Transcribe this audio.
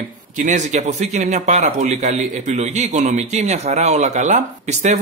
κινέζικη αποθήκη είναι μια πάρα πολύ καλή επιλογή, οικονομική, μια χαρά, όλα καλά. Πιστεύω.